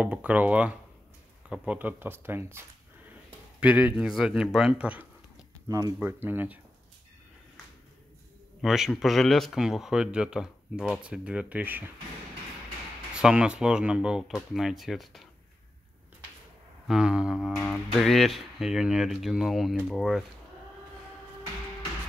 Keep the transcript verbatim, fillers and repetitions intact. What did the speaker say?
Оба крыла, капот этот останется. Передний и задний бампер надо будет менять. В общем, по железкам выходит где-то двадцать две тысячи. Самое сложное было только найти этот а, дверь, ее не оригинал не бывает.